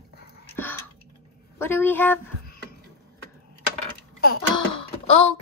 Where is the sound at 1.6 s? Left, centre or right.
Centre.